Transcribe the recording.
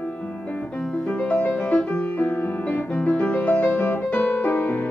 (no speech)